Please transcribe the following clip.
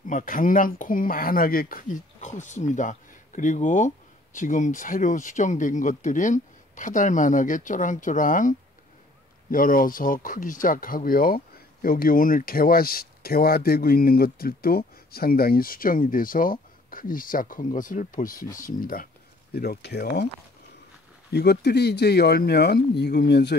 막 강낭콩만하게 크기 컸습니다. 그리고 지금 새로 수정된 것들인 파달만하게 쪼랑쪼랑 열어서 크기 시작하고요. 여기 오늘 개화되고 있는 것들도 상당히 수정이 돼서 크기 시작한 것을 볼 수 있습니다. 이렇게요. 이것들이 이제 열면 익으면서.